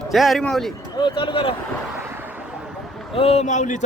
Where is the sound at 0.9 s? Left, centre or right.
Left.